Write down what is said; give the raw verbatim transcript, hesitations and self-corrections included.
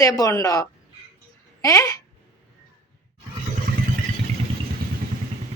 ഉണ്ടോ? ഏ?